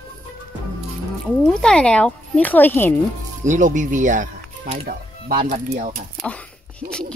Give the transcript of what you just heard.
อุ้ยตายแล้วไม่เคยเห็น นี่โรบิเวียค่ะ ไม้ดอกบานวันเดียวค่ะ